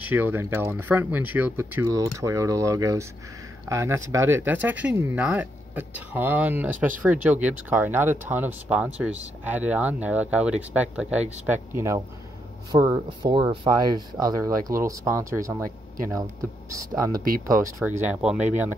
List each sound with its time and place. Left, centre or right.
0.0 s speech: centre